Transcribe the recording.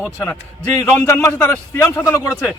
হচ্ছে না। যে রমজান মাসে তারা সিয়াম সাধনা করেছে।